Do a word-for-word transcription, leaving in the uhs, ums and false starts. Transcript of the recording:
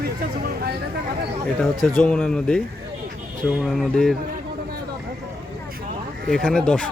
এটা হচ্ছে যমুনা নদী। যমুনা নদীর এখানে দশ।